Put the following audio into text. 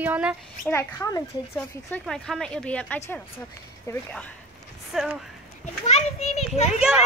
On that, and I commented, so if you click my comment, you'll be at my channel. So there we go. So If you want to see me here we go.